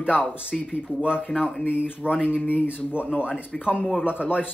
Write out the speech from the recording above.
Doubt see people working out in these, running in these and whatnot, and it's become more of like a lifestyle.